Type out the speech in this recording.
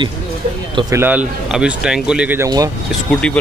तो फ़िलहाल अब इस टैंक को लेके जाऊंगा स्कूटी पर।